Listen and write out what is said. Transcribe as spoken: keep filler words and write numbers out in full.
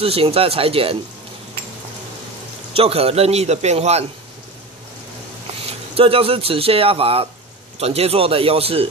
自行再裁剪，就可任意的变换。这就是此泄压阀转接座的优势。